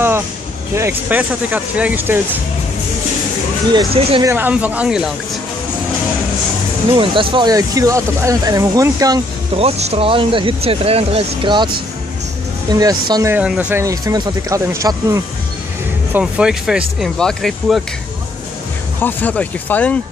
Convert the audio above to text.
Der Express hat sich gerade quergestellt. Wie ihr seht, sind wir wieder am Anfang angelangt. Nun, das war euer Kilo 8 mit einem Rundgang, trotz strahlender Hitze, 33 Grad in der Sonne und wahrscheinlich 25 Grad im Schatten vom Volksfest in Wagriburg. Hoffe, es hat euch gefallen.